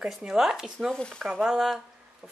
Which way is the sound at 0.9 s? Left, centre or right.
Centre.